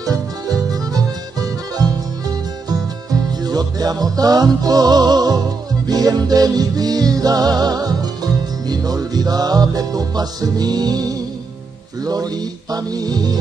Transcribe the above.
Yo te amo tanto, bien de mi vida, inolvidable Tupãsymi, florita mía.